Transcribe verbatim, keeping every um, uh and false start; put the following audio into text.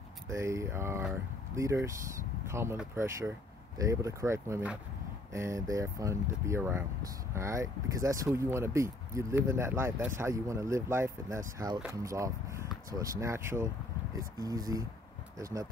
They are leaders, calm under pressure. They're able to correct women, and they are fun to be around. All right? Because that's who you wanna be. You live in that life. That's how you wanna live life, and that's how it comes off. So it's natural. It's easy. There's nothing.